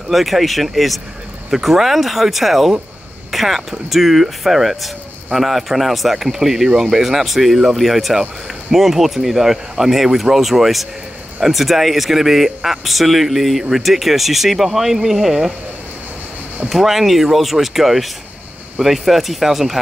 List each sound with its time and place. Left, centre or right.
0.1 s speech: centre
16.6 s speech: centre